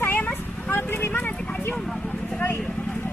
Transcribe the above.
Saya Mas, kalau beli 5 nanti tak cium sekali.